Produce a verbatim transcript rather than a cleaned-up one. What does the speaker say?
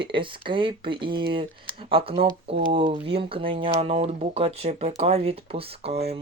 Escape і а кнопку вімкнення ноутбука чи П К відпускаємо.